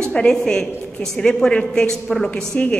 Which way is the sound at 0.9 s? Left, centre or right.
Centre.